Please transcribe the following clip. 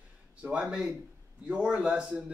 So I made your lesson.